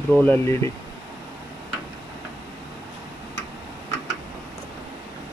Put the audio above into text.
Control LED.